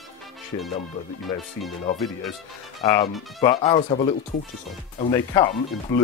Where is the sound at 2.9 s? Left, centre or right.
Centre.